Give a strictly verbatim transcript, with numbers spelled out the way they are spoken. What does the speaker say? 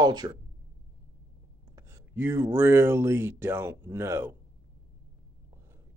Culture. You really don't know.